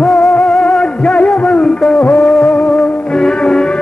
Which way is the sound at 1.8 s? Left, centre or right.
Centre.